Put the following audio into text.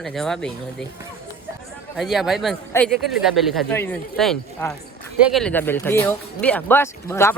જવાબ ન દે. હજી આ ભાઈબંધ, એ તે કેટલી દાબેલી ખાધી? ત્રણ. હા. તે કેટલી દાબેલી ખાધી? બે. બસ. તો.